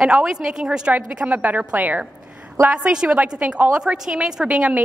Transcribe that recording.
And always making her strive to become a better player. Lastly, she would like to thank all of her teammates for being amazing.